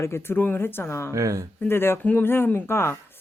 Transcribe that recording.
이렇게 드로잉을 했잖아. 네. 근데 내가 곰곰이 생각해보니까.